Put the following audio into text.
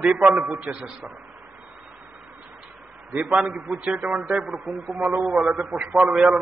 దీపాన్ని పూజ చేసేస్తారు. దీపానికి పూజ చేయటం అంటే ఇప్పుడు కుంకుమలు లేకపోతే పుష్పాలు వేయాలని.